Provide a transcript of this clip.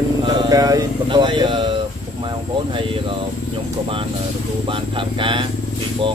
ថវិកាអីបន្តទៀត ពុកម៉ែបងប្អូនហើយក៏ខ្ញុំក៏បានទទួលបានថវិកាពីបង។